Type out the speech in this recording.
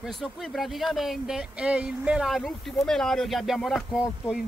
Questo qui praticamente è il melario, l'ultimo melario che abbiamo raccolto in